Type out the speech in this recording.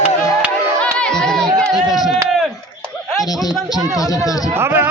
দেখা যাক এই পাশে তারা তো সেই কাজের কাজ। হবে।